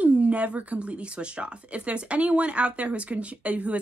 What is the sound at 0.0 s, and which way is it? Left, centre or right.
A woman's voice, right.